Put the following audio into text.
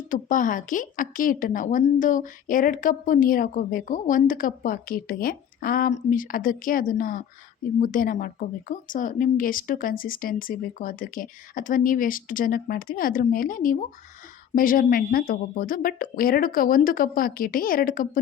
ತುಪ್ಪ ಹಾಕಿ ಅಕ್ಕಿ ಹಿಟ್ಟನ್ನು 1-2 ಕಪ್ಪು ನೀರು ಹಾಕ್ಕೋಬೇಕು. 1 ಕಪ್ಪು ಅಕ್ಕಿ ಹಿಟ್ಟಿಗೆ ಅದಕ್ಕೆ ಅದನ್ನು ಮುದ್ದೆನ ಮಾಡ್ಕೋಬೇಕು. ಸೊ ನಿಮ್ಗೆ ಎಷ್ಟು ಕನ್ಸಿಸ್ಟೆನ್ಸಿ ಬೇಕು ಅದಕ್ಕೆ, ಅಥವಾ ನೀವು ಎಷ್ಟು ಜನಕ್ಕೆ ಮಾಡ್ತೀವಿ ಅದ್ರ ಮೇಲೆ ನೀವು ಮೆಷರ್ಮೆಂಟ್ನ ತೊಗೋಬೋದು. ಬಟ್ 1 ಕಪ್ಪು ಅಕ್ಕಿ ಹಿಟ್ಟಿಗೆ 2 ಕಪ್ಪು.